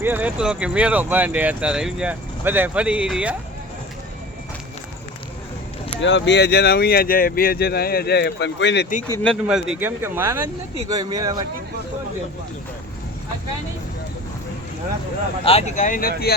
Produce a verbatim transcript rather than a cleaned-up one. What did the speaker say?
મેર એટલો કે મેરો બાંધે અત્યારે, સમજ્યા? બધા ફરી રહ્યા. જો બે જણા અહીંયા જાય, બે જણા અહીંયા જાય, પણ કોઈને ટિકિટ નથી મળતી, કેમ કે માણસ જ નથી કોઈ મેળામાં. ટિકિટ કોણ દે? આજ કાંઈ નથી.